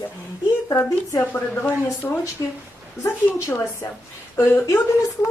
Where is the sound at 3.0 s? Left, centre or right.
Left.